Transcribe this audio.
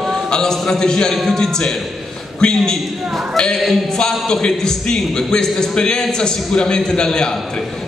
Alla strategia rifiuti zero. Quindi è un fatto che distingue questa esperienza sicuramente dalle altre.